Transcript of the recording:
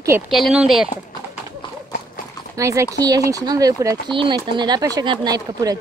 Quê? Porque ele não deixa. Mas aqui a gente não veio por aqui, mas também dá pra chegar na época por aqui.